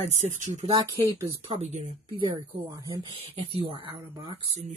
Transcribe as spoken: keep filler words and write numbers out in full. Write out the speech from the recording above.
Sith Trooper. That cape is probably going to be very cool on him if you are out of box and you